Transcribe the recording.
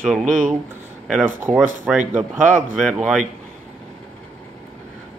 Lou, and of course Frank the Pug that like.